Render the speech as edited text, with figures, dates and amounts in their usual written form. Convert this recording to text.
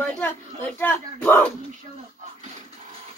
Boom!